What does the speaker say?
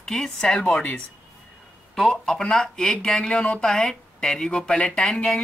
की cell bodies. तो अपना एक गैंग्लियन होता है टेरिगोपैलेटाइन।